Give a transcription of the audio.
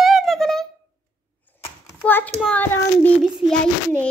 Watch more on BBC iPlayer.